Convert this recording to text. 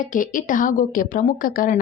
Hit ಆಗೋಕೆ ಪ್ರಮುಖ ಕಾರಣ.